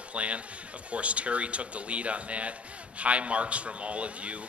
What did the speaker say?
Plan. Of course, Terry took the lead on that. High marks from all of you.